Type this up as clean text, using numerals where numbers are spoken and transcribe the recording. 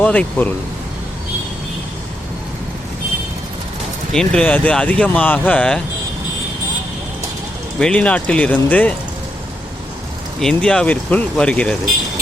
போதைப்பொருள். இன்று அது அதிகமாக வெளிநாட்டிலிருந்து இந்தியாவிற்குள் வருகிறது.